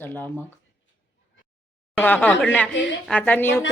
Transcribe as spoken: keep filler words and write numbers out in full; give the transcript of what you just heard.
चला मग. हो ना. आता न्यू.